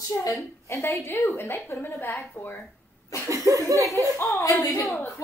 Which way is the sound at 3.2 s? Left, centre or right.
Right.